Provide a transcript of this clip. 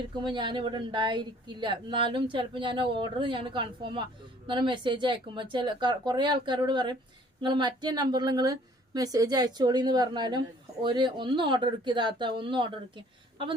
ഇരിക്കുമ്പോൾ ഞാനിവിടെ ഉണ്ടായിരിക്കില്ല. എന്നാലും ചിലപ്പോൾ ഞാൻ ഓർഡർ ഞാൻ കൺഫേമാ അങ്ങനെ മെസ്സേജ് അയക്കുമ്പോൾ ചില കുറേ ആൾക്കാരോട് പറയും, നിങ്ങൾ മറ്റേ നമ്പറിൽ നിങ്ങൾ മെസ്സേജ് അയച്ചോളി എന്ന് പറഞ്ഞാലും ഒന്ന് ഓർഡർ എടുക്കുക താത്ത, ഒന്ന് ഓർഡർ എടുക്കുക. അപ്പം.